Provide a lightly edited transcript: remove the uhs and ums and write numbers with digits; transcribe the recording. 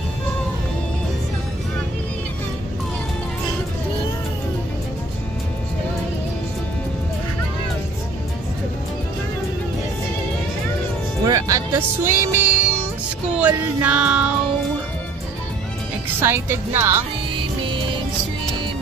We're at the swimming school now. Excited na ang swimming, swimming.